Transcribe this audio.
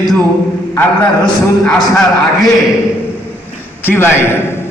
কিন্তু আল্লাহ রসুল আসার আগে কি ভাই?